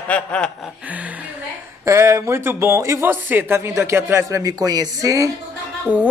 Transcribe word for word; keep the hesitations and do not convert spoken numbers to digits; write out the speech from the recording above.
É, muito bom. E você, tá vindo aqui atrás pra me conhecer? O